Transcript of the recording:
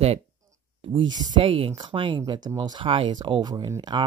that we say and claim that the Most High is over, and